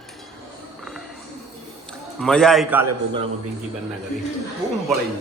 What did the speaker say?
મજા આવી કાલે પ્રોગ્રામ પિંકી બેન ના કરી બૂમ પડી.